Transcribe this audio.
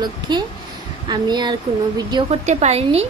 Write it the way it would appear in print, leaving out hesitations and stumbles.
উপলক্ষে আমি আর কোনো ভিডিও করতে পারিনি।